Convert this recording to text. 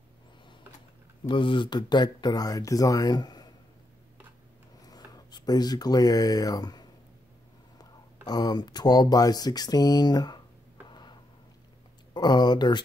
This is the deck that I designed. It's basically a 12 by 16. There's